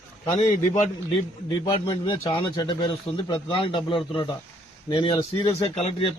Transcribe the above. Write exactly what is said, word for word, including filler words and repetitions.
కానీ depart department మీద చాలా చెడ్డ పేరు వస్తుంది. ప్రతిదానికి డబ్బులు అడుగుతున్నట. నేను ఇలా సీరియస్ గా కలెక్టర్.